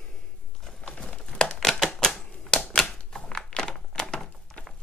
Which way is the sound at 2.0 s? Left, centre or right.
Centre.